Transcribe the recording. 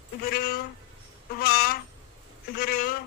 Guru Waheguru.